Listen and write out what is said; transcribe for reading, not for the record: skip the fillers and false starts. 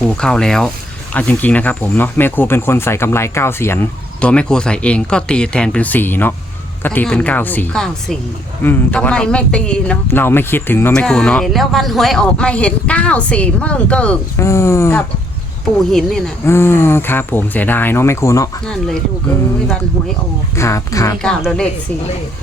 ครูเข้าแล้วเอาจริงๆนะครับผมเนาะแม่ครูเป็นคนใส่กำไลเก้าเสียน ตัวแม่ครูใส่เองก็ตีแทนเป็น4เนาะก็ตีเป็น94 94 แต่ว่า ทำไมไม่ตีเนาะ เราไม่คิดถึงเนาะแม่ครูเนาะ ใช่แล้ววันหวยออกมาเห็น94เมื่อเกิง เออ กับปู่หินเนี่ยนะ เออครับผมเสียดายเนาะแม่ครูเนาะ นั่นเลยลูกเอ้ยวันหวยออก ครับครับ เลข9แล้วเลข4